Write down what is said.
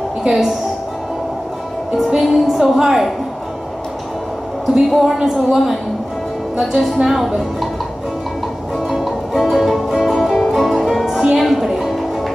Because it's been so hard to be born as a woman, not just now, but siempre.